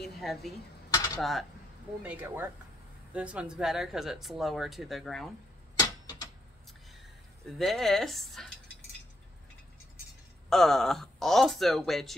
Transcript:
Heavy, but we'll make it work. This one's better because it's lower to the ground. This, also